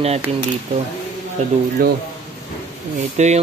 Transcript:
Natin dito sa dulo. Ito yung